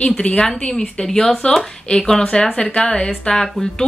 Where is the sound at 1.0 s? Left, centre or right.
Centre.